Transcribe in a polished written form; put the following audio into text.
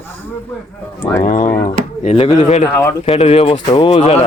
এলে কিন্তু ফেটের অবস্থা ও।